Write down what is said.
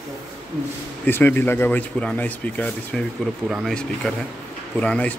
इसमें भी लगा वही पुराना स्पीकर, इसमें भी पूरा पुराना स्पीकर है, पुराना।